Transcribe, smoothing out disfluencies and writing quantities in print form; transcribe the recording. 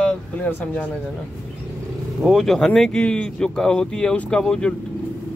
Clear समझाना है ना, वो जो हने की जो होती है उसका वो जो।